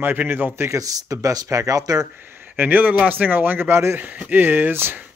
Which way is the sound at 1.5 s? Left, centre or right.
Right.